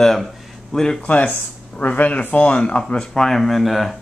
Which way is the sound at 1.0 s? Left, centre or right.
Left.